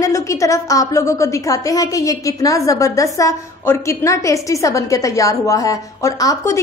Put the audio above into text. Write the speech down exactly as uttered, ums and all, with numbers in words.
Look की तरफ आप लोगों को दिखाते हैं कि ये कितना जबरदस्त सा और कितना टेस्टी सा बनके तैयार हुआ है। और आपको।